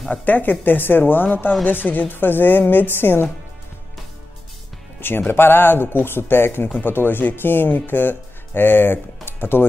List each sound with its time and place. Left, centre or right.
0.1 s speech: left
5.3 s speech: left